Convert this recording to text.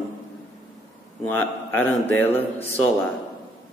Uma arandela solar.